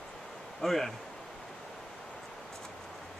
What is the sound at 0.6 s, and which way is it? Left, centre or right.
Speech, centre.